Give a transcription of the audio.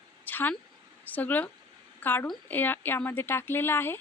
छान सगळं काढून यामध्ये टाकलेलं आहे.